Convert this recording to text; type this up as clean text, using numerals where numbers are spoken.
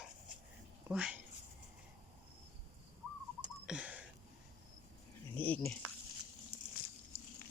โอ้ย อันนี้อีกเนี่ย